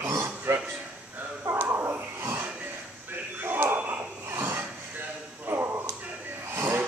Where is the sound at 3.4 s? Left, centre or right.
Right.